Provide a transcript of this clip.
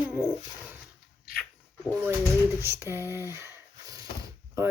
Umayı yedik işte.